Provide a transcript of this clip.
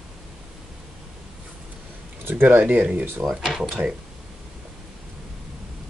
It's a good idea to use electrical tape.